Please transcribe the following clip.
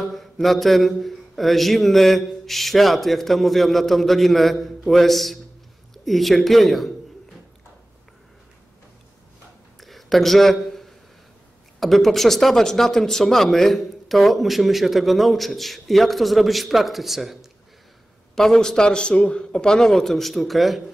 na ten zimny świat, jak to mówią, na tą dolinę łez i cierpienia. Także, aby poprzestawać na tym, co mamy, to musimy się tego nauczyć. I jak to zrobić w praktyce? Paweł z Tarsu opanował tę sztukę.